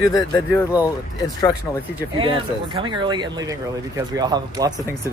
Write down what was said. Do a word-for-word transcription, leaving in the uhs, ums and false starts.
Do the, they do a little instructional, they teach you a few dances. We're coming early and leaving early because we all have lots of things to do.